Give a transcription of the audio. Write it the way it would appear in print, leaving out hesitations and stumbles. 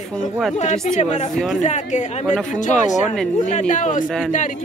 Fungua at least wazione, wanafungua waone ni nini iko ndani.